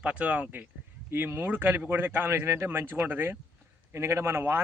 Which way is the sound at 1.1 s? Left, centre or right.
Right.